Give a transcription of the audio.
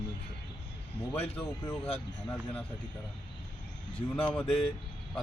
मिळू शकतो. मोबाईलचा उपयोग हा ज्ञानार्जनासाठी करा. जीवनामध्ये.